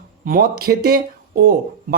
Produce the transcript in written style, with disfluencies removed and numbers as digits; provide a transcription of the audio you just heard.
মদ খেতে ও।